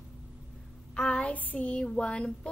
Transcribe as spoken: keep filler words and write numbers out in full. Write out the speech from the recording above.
I see one